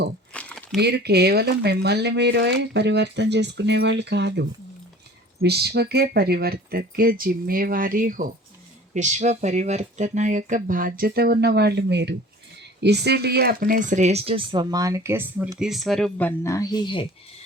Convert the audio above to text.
మీరు కేవలం మిమ్మల్ని మీరే పరివర్తన చేసుకునే వాళ్ళు కాదు. విశ్వకే పరివర్తకే జిమ్మేవారీ హో. విశ్వ పరివర్తన యొక్క బాధ్యత ఉన్న వాళ్ళు మీరు. इसीलिए अपने श्रेष्ठ स्वमान के स्मृति स्वरूप बनना ही है.